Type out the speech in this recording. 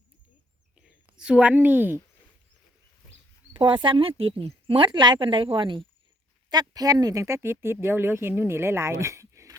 สวนนี่ พอสั่งมาติดนี่หมดหลายปานใดพอนี่ จักแผ่นนี่ตั้งแต่ติดติดเดี๋ยวเหลียวเห็นอยู่นี่หลายๆนี่